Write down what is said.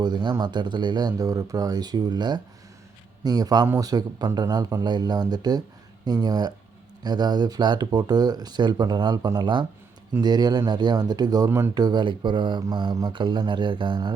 போகுதுங்க. மற்ற இடத்துலலாம் எந்த ஒரு இஷ்யூ இல்லை. நீங்கள் ஃபார்ம் ஹவுஸ் பண்ணுறனாலும் பண்ணலாம். இல்லை வந்துட்டு நீங்கள் ஏதாவது ஃப்ளாட்டு போட்டு சேல் பண்ணுறனாலும் பண்ணலாம். இந்த ஏரியாவில் நிறையா வந்துட்டு கவர்மெண்ட்டு வேலைக்கு போகிற மக்கள்லாம் நிறையா இருக்காங்கனால.